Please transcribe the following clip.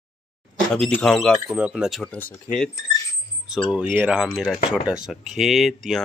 अभी दिखाऊंगा आपको मैं अपना छोटा सा खेत। सो ये रहा मेरा छोटा सा खेत। यहाँ।